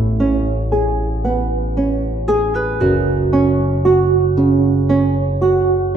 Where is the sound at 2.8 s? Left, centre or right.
Centre.